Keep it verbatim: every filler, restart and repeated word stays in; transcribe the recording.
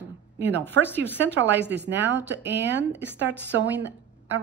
You know, first you centralize this knot and start sewing.